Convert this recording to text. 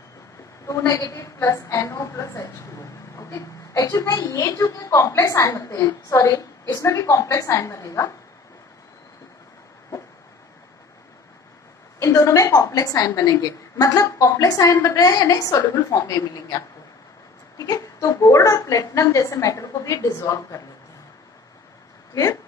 2 negative plus NO plus H2O। Okay, actually में ये जो कॉम्प्लेक्स आयन बनते हैं, सॉरी इसमें भी कॉम्प्लेक्स आयन बनेगा, इन दोनों में कॉम्प्लेक्स आयन बनेंगे, मतलब कॉम्प्लेक्स आयन बन रहे हैं यानी सोल्यूबल फॉर्म में मिलेंगे आपको। ठीक है, तो गोल्ड और प्लेटिनम जैसे मेटल को भी डिसॉल्व कर लेते हैं। क्लियर?